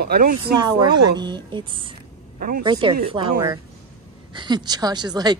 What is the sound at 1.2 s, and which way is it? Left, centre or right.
Speech, centre.